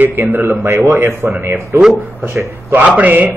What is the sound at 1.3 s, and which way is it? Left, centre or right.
Speech, right.